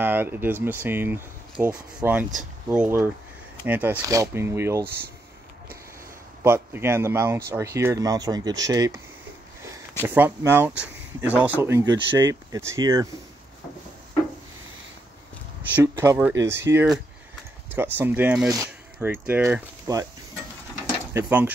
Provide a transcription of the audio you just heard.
It is missing both front roller anti-scalping wheels. But again, the mounts are here. The mounts are in good shape. The front mount is also in good shape. It's here. Chute cover is here. It's got some damage right there, but it functions.